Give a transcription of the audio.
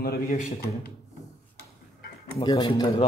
Bunları bir gevşetelim. Bakalım. Gevşetelim.